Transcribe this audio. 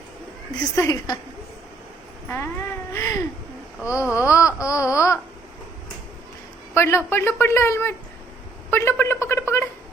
दिसतंय का? ओ हो ओ हो, पडलं पडलं पडलं, हेल्मेट पडलं पडलं, पकड पकड.